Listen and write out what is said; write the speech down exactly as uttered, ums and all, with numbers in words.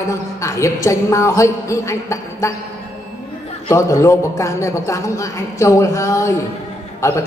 ហ្នឹងអារៀបចេញមកហើយអញដាក់ដាក់តទៅលោកប្រកាសនេះប្រកាសហ្នឹងអញចូលហើយហើយ។